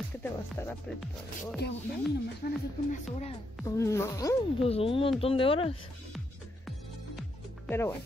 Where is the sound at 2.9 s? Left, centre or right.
Left.